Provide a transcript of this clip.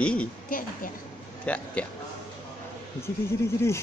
Tiak, tiak. Tiak, tiak. Kiri, kiri, kiri.